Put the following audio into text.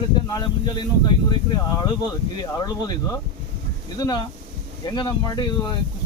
ನಾಳೆ ಮುಂಜಾನೆ ಇನ್ನೊಂದು 500 ಎಕರೆ ಅರಳ್ಬೋದು, ಇದು ಅರಳ್ಬೋದು. ಇದನ್ನು ಹೆಂಗನ ಮಾಡಿ ಇದು.